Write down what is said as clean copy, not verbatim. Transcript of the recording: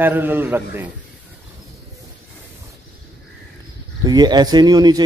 Parallel रख दें। तो ये ऐसे नहीं होनी चाहिए।